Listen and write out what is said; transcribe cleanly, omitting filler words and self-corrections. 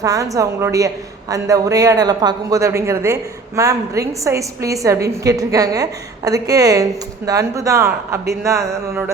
Fans அவங்களுடைய அந்த உரையாடலை பார்க்கும்போது அப்படிங்கிறது, ma'am ring size please அப்படின்னு கேட்டிருக்காங்க. அதுக்கு இந்த அன்பு தான் அப்படின்னு தான் என்னோட.